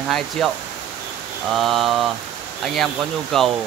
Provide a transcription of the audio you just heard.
2 triệu. Anh em có nhu cầu.